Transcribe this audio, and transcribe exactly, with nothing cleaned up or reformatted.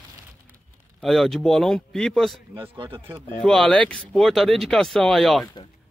Aí, ó, de bolão pipas. Nós corta teu dedo. Pro Alex Porto, a dedicação aí, ó.